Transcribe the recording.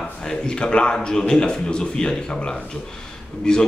Il cablaggio, nella filosofia di cablaggio. Bisogna